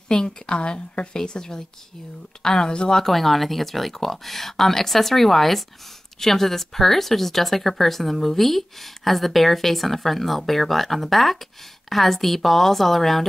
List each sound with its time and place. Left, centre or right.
0.1 s a woman's voice: left
3.0 s speech: centre